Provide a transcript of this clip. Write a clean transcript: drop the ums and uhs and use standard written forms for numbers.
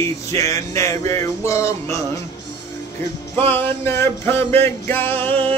Each and every woman could find their perfect guy.